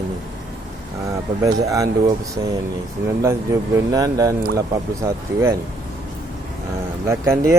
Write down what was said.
Ni. Perbezaan 2% ni 1976 dan 81 kan. Belakang dia.